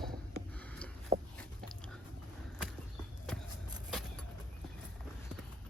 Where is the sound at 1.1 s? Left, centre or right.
Centre.